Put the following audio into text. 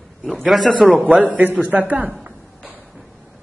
¿No? Gracias a lo cual esto está acá.